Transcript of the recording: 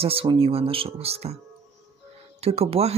Zasłoniła nasze usta. Tylko błahe.